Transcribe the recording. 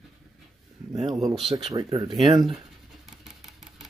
Now a little 6 right there at the end.